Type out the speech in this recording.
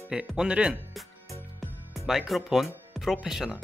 네, 오늘은 마이크로폰 프로페셔널.